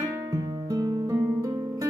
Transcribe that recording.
(no speech)